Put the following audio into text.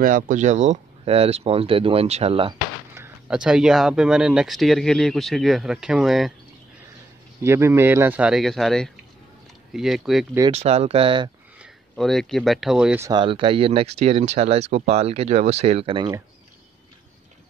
मैं आपको जो है वो रिस्पॉन्स दे दूँगा इंशाल्लाह। अच्छा, यहाँ पे मैंने नेक्स्ट ईयर के लिए कुछ रखे हुए हैं, ये भी मेल हैं सारे के सारे। ये कोई एक 1.5 साल का है और एक ये बैठा हुआ ये साल का। ये नेक्स्ट ईयर इंशाल्लाह इसको पाल के जो है वो सेल करेंगे।